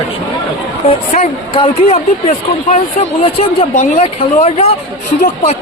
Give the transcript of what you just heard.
একসঙ্গে কাজ করব। স্যার, কালকেই আপনি প্রেস কনফারেন্সে বলেছেন যে বাংলার খেলোয়াড়রা সুযোগ পাচ্ছে।